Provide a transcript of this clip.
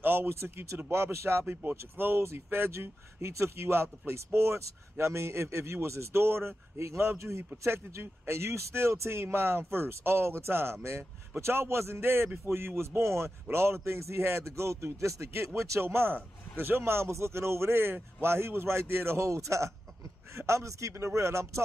Always took you to the barbershop. He bought your clothes. He fed you. He took you out to play sports. You know what I mean, if you was his daughter, he loved you. He protected you. And you still team mom first all the time, man. But y'all wasn't there before you was born with all the things he had to go through just to get with your mom. Because your mom was looking over there while he was right there the whole time. I'm just keeping it real. And I'm talking.